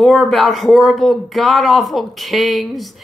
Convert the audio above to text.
More about horrible, god-awful kings.